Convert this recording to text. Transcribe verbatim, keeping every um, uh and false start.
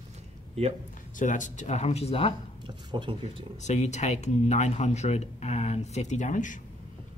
Yep. So that's, uh, how much is that? That's fourteen fifty. So you take nine hundred and fifty damage.